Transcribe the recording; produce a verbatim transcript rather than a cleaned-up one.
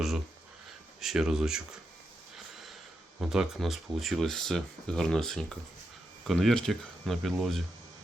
Ще разочок. Отак у нас вийшло все гарнесенько. Конвертик на підлозі.